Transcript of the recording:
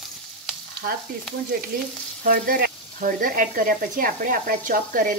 Half teaspoon જેટલી હળદર. હળદર એડ કર્યા પછી આપણે આપણા ચોપ કરેલા